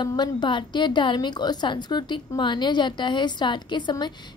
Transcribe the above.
संबंध भारतीय धार्मिक और सांस्कृतिक माना जाता है। श्राद्ध के समय।